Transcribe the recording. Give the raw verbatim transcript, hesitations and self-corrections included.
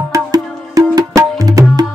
আলো।